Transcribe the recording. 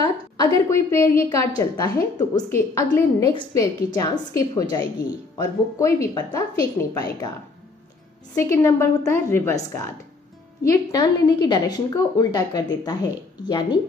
अगर कोई प्लेयर ये कार्ड चलता है तो उसके अगले नेक्स्ट प्लेयर की चांस स्किप हो जाएगी और वो कोई भी पत्ता फेंक नहीं पाएगा। सेकंड नंबर होता है रिवर्स कार्ड। ये टर्न लेने की डायरेक्शन को उल्टा कर देता है, यानी